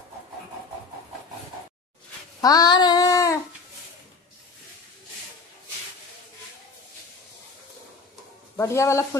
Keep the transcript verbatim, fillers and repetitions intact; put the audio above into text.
हाँ आ रहे हैं। बढ़िया वाला फूल।